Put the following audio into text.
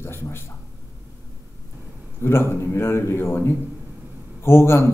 たしました。グラフに見られるように、抗がん